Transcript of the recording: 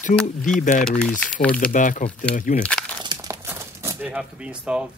Two D batteries for the back of the unit. They have to be installed.